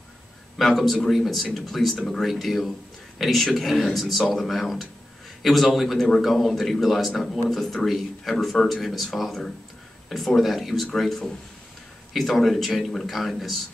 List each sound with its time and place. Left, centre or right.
0.6 s speech: centre